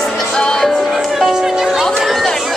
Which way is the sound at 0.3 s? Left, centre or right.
Left.